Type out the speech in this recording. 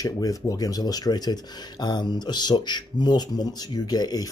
With Wargames Illustrated, and as such, most months you get a